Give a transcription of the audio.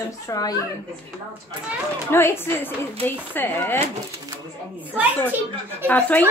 I'm trying. No, they said 20.